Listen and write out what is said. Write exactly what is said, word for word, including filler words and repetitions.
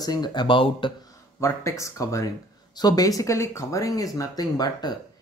About vertex covering. So basically covering is nothing but